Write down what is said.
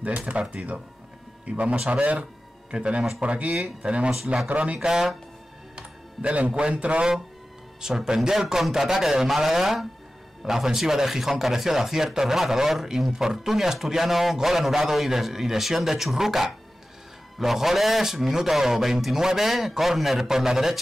De este partido. Y vamos a ver qué tenemos por aquí. Tenemos la crónica del encuentro. Sorprendió el contraataque del Málaga. La ofensiva del Gijón careció de acierto rematador. Infortunio asturiano, gol anulado y lesión de Churruca. Los goles, minuto 29, córner por la derecha.